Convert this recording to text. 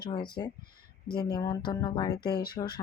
হয়েছে যে নেমন্তন্ন বাড়িতে এসেও।